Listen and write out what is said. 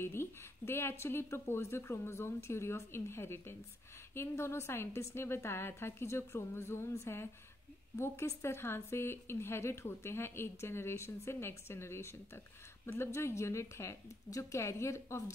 They actually propose the chromosome theory of inheritance. इन दोनों scientist ने बताया था कि जो क्रोमोसोम्स हैं वो किस तरह से इनहेरिट होते हैं एक जनरेशन से नेक्स्ट जनरेशन तक। मतलब जो यूनिट है, जो कैरियर ऑफ